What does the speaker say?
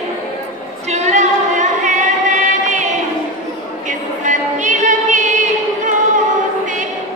चुराया है मैंने किस्मत की लकीरों से।